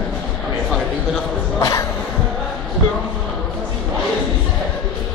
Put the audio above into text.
I mean, fuck it,